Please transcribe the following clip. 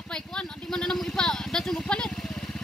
Pay kuan, di man na namo ipa dadson og palit.